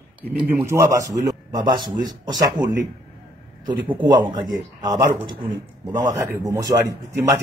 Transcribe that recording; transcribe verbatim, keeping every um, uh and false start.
Èmi bí mo tún wà bá Sùwé lọ, bàbá Sùwé ọ̀sákò lé torí pé kó wà wọn kan jẹ àwọn àbárò kò ti kú ni. Mo bá ń wá káàkiri gbogbo mọ́ṣúárì tí n bá ti.